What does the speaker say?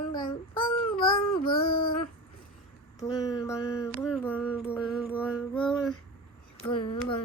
붕붕붕붕 붕붕붕붕붕붕붕 붕붕.